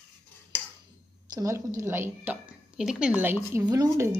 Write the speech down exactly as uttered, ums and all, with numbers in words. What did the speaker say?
So மேலே கொஞ்சம் லைட்டாக, எதுக்கு இந்த லைட் இவ்வளோண்டு.